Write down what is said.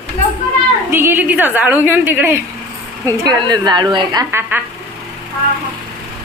ती गेली तिथं झाडू घेऊन तिकडे. ती म्हणते, झाडू आहे का?